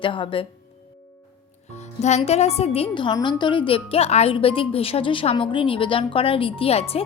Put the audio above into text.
হবে। ধনতেরাসের দিন ধন্বন্তরী দেবকে আয়ুর্বেদিক ভেষজ সামগ্রী নিবেদন করার রীতি আছে।